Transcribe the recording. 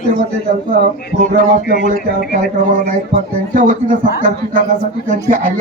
मध्ये त्यांचा प्रोग्राम असल्यामुळे त्या कार्यक्रमाला नाहीत, पण त्यांच्या वतीनं सत्कार स्वीकारण्यासाठी त्यांची आई.